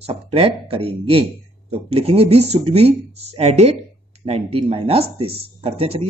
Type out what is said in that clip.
Subtract करेंगे। तो लिखेंगे which should be added 19 minus this. करते हैं, चलिए।